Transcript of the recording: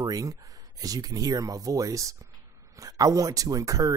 As you can hear in my voice, I want to encourage.